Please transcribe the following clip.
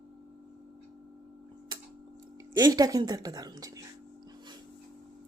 এইটা কিন্তু একটা দারুণ জিনিস।